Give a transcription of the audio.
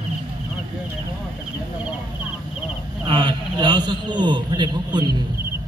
เดี๋ยวสักครู่พระเดชพระคุณ